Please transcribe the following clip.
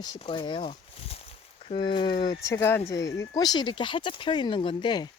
거예요. 제가 이제 이 꽃이 이렇게 활짝 펴 있는 건데.